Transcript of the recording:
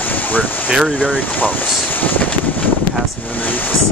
We're very, very close. Passing underneath the